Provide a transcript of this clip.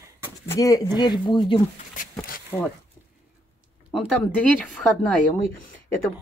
Дверь будем. Вот. Вон там дверь входная. Мы это.